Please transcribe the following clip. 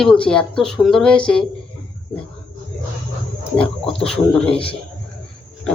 বলছি এত সুন্দর হয়েছে, দেখো দেখো কত সুন্দর হয়েছে।